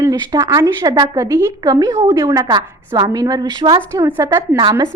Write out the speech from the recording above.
निष्ठा आणि श्रद्धा कधीही कमी होऊ देऊ नका. स्वामींवर विश्वास ठेवून सतत नामस्मरण.